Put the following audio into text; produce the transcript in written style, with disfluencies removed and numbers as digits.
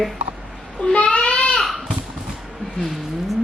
คุณแม่